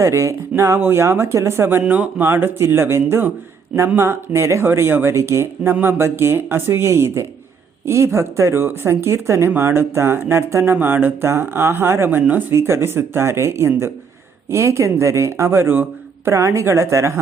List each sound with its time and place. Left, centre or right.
0.0 s speech: right
0.8 s speech: right
1.9 s speech: right
2.2 s speech: right
10.8 s speech: right
16.2 s speech: right